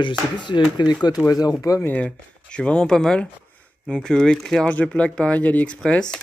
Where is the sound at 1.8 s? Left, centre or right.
Left.